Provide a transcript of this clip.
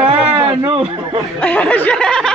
Nu!